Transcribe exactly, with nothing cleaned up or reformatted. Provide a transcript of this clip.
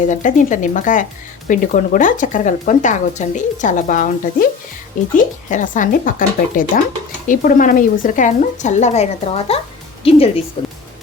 లేదంటే దీంట్లో నిమ్మకాయ పిండుకొని కూడా చక్కెర కలుపుకొని తాగొచ్చండి, చాలా బాగుంటుంది. ఇది రసాన్ని పక్కన పెట్టేద్దాం. ఇప్పుడు మనం ఈ ఉసిరికాయలను చల్లగా అయిన తర్వాత గింజలు తీసుకుందాం.